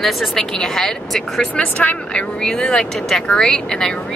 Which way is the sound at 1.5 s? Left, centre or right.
Left.